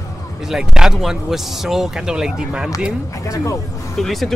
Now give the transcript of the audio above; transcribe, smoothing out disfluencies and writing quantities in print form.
It's like that one was so kind of like demanding. I gotta go. To listen to.